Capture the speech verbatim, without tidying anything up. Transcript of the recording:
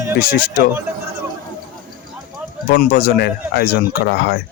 বিশিষ্ট বনভোজনের আয়োজন করা হয়।